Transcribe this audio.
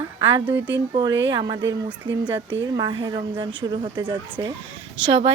আর 2 দিন পরেই আমাদের মুসলিম জাতির মাহে রমজান শুরু হতে যাচ্ছে। সবাই।